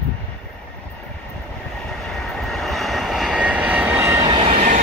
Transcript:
(no speech)